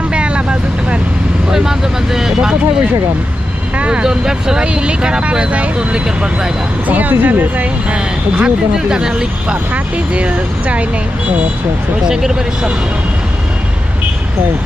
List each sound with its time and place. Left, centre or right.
0.1 s vehicle: right
1.5 s speech: centre
3.7 s speech: right
6.9 s speech: right
8.7 s speech: centre
12.0 s speech: centre